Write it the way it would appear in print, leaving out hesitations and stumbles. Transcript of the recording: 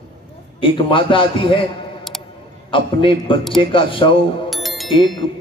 एक माता आती है, अपने बच्चे का शव एक।